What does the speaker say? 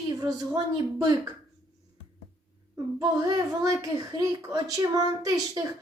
В розгоні бик. Боги великих рік очима античних.